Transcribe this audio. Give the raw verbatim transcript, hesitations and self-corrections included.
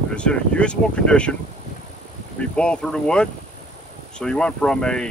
It's in a usable condition to be pulled through the wood. So you went from a